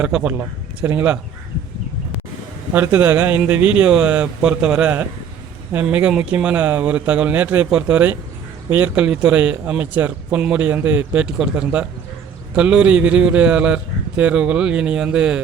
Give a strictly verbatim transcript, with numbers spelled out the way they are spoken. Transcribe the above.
திறக்கப்படலாம், சரிங்களா? அடுத்ததாக இந்த வீடியோவை பொறுத்தவரை மிக முக்கியமான ஒரு தகவல். நேற்றைய பொறுத்தவரை உயர்கல்வித்துறை அமைச்சர் பொன்முடி வந்து பேட்டி கொடுத்திருந்தார். கல்லூரி விரிவுரையாளர் தேர்வுகள் இனி வந்து.